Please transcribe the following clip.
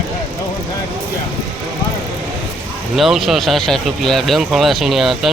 966 રૂપિયા ડંખવાળા સીણિયા.